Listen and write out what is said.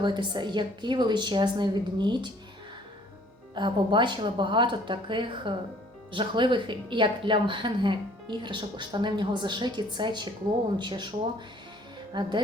Дивитися, який величезний ведмідь. Побачила багато таких жахливих, як для мене, іграшок, штани в нього зашиті, це чи клоун, чи що.